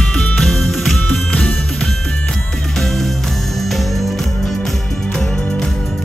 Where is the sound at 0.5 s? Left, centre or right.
Centre.